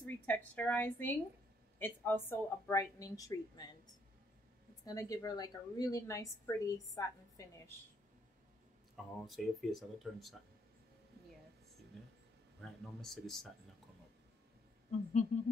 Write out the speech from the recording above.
Retexturizing. It's also a brightening treatment. It's gonna give her like a really nice, pretty satin finish. Oh, so your face is gonna turn satin. Yes. See there? Right now, I see the satin come up.